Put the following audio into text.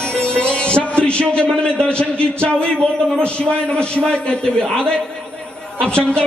सप्तऋषियों के मन में दर्शन की इच्छा हुई, वो तो नमः शिवाय नमः शिवाय कहते हुए आ गए। अब शंकर।